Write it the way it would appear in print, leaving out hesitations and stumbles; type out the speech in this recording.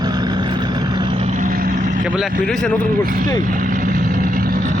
কেবল 1 minute হয়েছে, নতুন করছি।